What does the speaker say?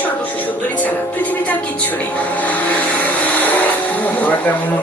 সর্বস্ব সুন্দরী ছাড়া পৃথিবীতে আর কিচ্ছু নেই। ব্যাপারটা এমন।